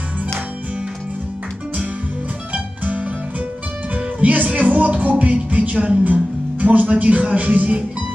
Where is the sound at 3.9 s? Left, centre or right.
Right.